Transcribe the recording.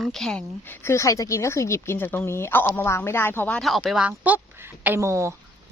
ำแข็ง คือใครจะกินก็คือหยิบกินจากตรงนี้ เอาออกมาวางไม่ได้ เพราะว่าถ้าออกไปวางปุ๊บ ไอโม